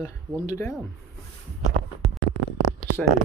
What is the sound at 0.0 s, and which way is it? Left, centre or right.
Speech, centre.